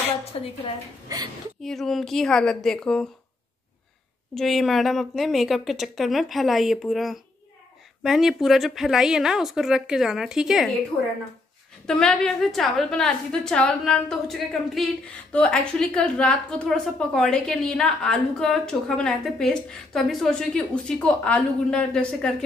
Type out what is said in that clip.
अच्छा दिख रहा है। ये रूम की हालत देखो, जो ये मैडम अपने मेकअप के चक्कर में फैलाई है पूरा। बहन ये पूरा जो फैलाई है ना उसको रख के जाना, ठीक है? लेट हो रहा है ना। तो मैं अभी यहाँ से चावल बनाती हूँ, तो चावल बनाना तो हो चुका है कंप्लीट। तो एक्चुअली कल रात को थोड़ा सा पकौड़े के लिए ना आलू का चोखा बनाए थे पेस्ट, तो अभी सोच रही हूँ कि उसी को आलू गुंडा जैसे करके।